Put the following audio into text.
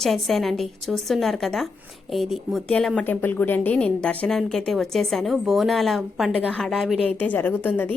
చేశానండి. చూస్తున్నారు కదా, ఇది ముత్యాలమ్మ టెంపుల్ గుడి అండి. నేను దర్శనానికి అయితే వచ్చేసాను. బోనాల పండుగ హడావిడి అయితే జరుగుతున్నది.